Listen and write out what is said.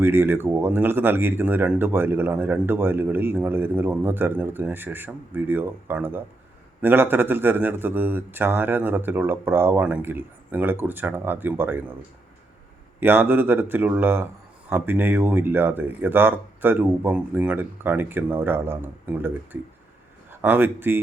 വീഡിയോയിലേക്ക് പോകാം. നിങ്ങൾക്ക് നൽകിയിരിക്കുന്നത് രണ്ട് ഫയലുകളാണ്. രണ്ട് ഫയലുകളിൽ നിങ്ങൾ ഏതെങ്കിലും ഒന്ന് തിരഞ്ഞെടുത്തതിന് ശേഷം വീഡിയോ കാണുക. നിങ്ങൾ അത്തരത്തിൽ തിരഞ്ഞെടുത്തത് ചാര നിറത്തിലുള്ള പ്രാവാണെങ്കിൽ നിങ്ങളെക്കുറിച്ചാണ് ആദ്യം പറയുന്നത്. യാതൊരു തരത്തിലുള്ള അഭിനയവും ഇല്ലാതെ യഥാർത്ഥ രൂപം നിങ്ങളിൽ കാണിക്കുന്ന ഒരാളാണ് നിങ്ങളുടെ വ്യക്തി. ആ വ്യക്തി.